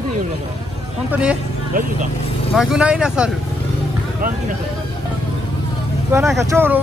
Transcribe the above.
本当に大丈夫か。マグナイナサル。うわ、なんか超ロ